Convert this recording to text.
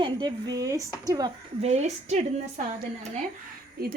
എന്റെ വേസ്റ്റ് ഇടുന്ന സാധനമാണ് ഇത്.